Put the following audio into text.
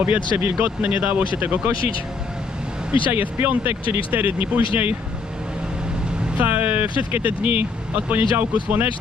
Powietrze wilgotne, nie dało się tego kosić. Dzisiaj jest piątek, czyli 4 dni później. Wszystkie te dni od poniedziałku słoneczne.